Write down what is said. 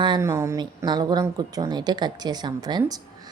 And మా mummy నలుగురం కూర్చొని అయితే కట్ చేసాం ఫ్రెండ్స్.